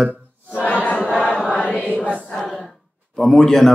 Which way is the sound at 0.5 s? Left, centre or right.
Left.